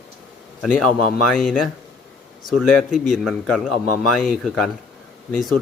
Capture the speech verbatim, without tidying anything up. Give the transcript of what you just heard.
อันนี้เอามาใหม่นะ สุดแรกที่บินมันกันเอามาใหม่คือกัน นี่สุด